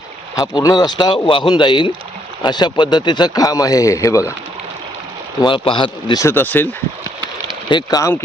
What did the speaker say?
हा पूर्ण रस्ता वाहून जाईल अशा पद्धतीचं काम आहे हे. हे बघा, तुम्हाला पाहत दिसत असेल हे काम.